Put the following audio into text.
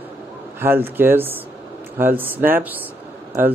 Health Cares, Health Snaps, Health.